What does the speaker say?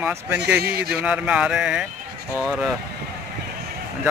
Mask पहन के ही देवनार में आ रहे हैं और।